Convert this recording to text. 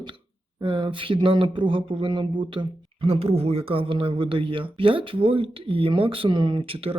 Вхідна напруга повинна бути. Напругу, яка вона видає, 5 вольт і максимум 4.